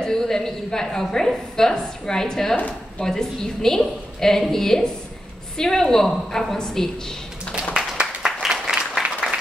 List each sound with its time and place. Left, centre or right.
0.0 s a woman's voice: centre
7.7 s applause: centre